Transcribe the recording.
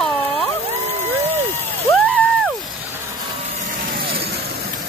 Woo!